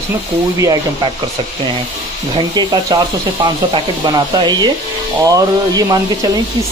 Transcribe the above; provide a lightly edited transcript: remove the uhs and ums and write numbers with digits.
इसमें कोई भी आइटम पैक कर सकते हैं। घंटे का 400 से 500 पैकेट बनाता है ये। और ये मान के चलें कि।